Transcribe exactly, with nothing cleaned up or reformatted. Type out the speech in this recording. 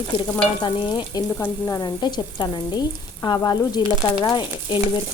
తిరగమాత అని ఎందుకు అంటున్నానంటే చెప్తానండి. ఆవాలు, జీలకర్ర, ఎండుమిరప.